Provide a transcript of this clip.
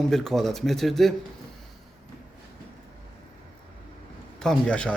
11 kvadrat metrdir. Tam yaşayış.